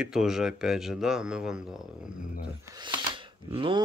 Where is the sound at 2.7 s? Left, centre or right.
Centre.